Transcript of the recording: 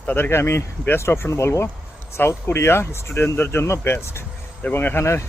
তাদেরকে আমি best option বলবো সাউথ কোরিয়া স্টুডেন্টদের জন্য বেস্ট। এবং এখানে